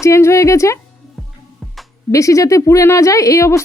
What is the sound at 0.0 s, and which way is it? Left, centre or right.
Speech, left.